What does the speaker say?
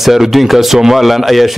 Ansaarudiinka Somaliland ayaa.